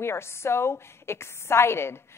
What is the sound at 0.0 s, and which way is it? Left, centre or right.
A woman's voice, left.